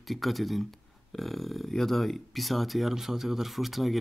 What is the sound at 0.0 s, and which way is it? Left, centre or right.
Speech, centre.